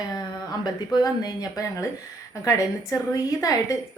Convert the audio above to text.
അമ്പലത്തിൽ പോയി വന്നു കഴിഞ്ഞപ്പോൾ ഞങ്ങൾ കടയിൽ നിന്ന് ചെറിയതായിട്ട്